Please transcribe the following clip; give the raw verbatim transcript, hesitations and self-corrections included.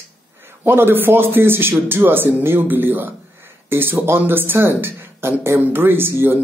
One of the first things you should do as a new believer is to understand and embrace your